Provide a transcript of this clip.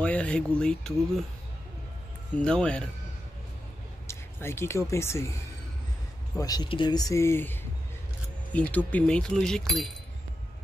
Regulei tudo, não era. Aí o que que eu pensei? Eu achei que deve ser entupimento no giclê.